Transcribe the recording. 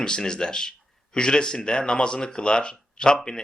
Misiniz der. Hücresinde namazını kılar, Rabbine.